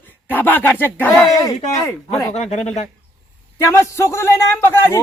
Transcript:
ગાભા કાઢશે ગાભા. એ, વિકા, આ છોકરાને ઘરે મેલતા. તેમાં છોકરું લઈને એમ બકરાજી.